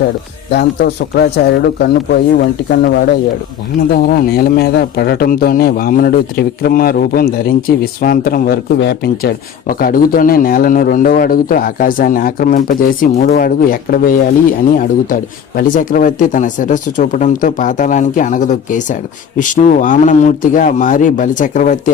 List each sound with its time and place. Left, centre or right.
0.5 s speech: left